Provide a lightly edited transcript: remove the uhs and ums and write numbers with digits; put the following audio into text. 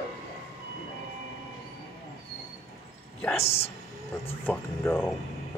Yes! Let's fucking go.